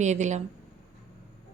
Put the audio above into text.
দিলাম।